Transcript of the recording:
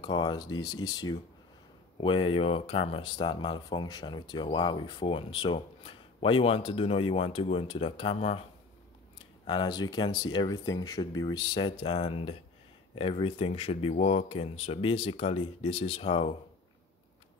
Cause this issue where your camera start malfunction with your Huawei phone. So what you want to do now, you want to go into the camera, and as you can see, everything should be reset and everything should be working. So basically this is how.